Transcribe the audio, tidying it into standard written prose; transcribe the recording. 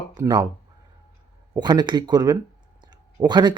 নাও, ওখানে ক্লিক করবেন। ওখানে।